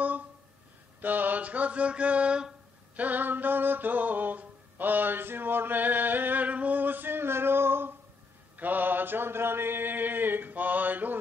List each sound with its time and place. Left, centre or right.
1.0 s mantra: right
3.0 s mantra: right
8.5 s mantra: right